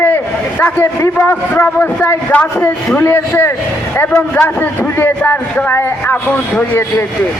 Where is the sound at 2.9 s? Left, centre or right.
Left.